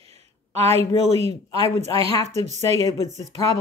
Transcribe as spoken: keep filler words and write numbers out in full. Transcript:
I really, I would, I have to say it was, it's probably.